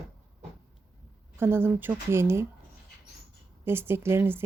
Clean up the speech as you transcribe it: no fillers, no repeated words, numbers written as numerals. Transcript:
Kanalım çok yeni. Desteklerinizi